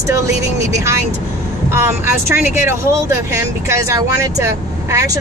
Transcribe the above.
Still leaving me behind. I was trying to get a hold of him because I actually.